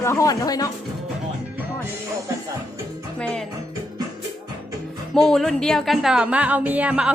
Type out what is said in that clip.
ว่าฮ้อนเนาะเฮ้ยเนาะ ฮ้อนอีหลี แม่น หมู่รุ่นเดียวกันแต่ว่ามาเอาเมีย มาเอา